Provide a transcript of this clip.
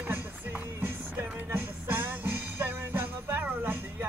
At the sea, staring at the sand, staring down the barrel at the